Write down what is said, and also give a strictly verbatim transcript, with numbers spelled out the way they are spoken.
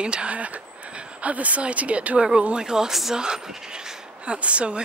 Entire other side to get to where all my classes are. That's so